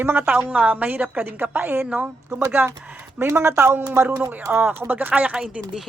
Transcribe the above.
May mga taong mahirap ka din kapain, no? Kumbaga, may mga taong marunong, kumbaga kaya ka intindihin.